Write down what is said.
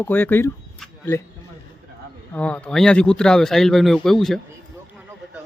કોઈએ કર્યું એટલે હા, તો અહીંયાથી કૂતરા આવે, સાહિલભાઈનું એવું કેવું છે.